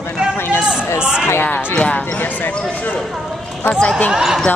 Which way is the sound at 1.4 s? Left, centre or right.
Left.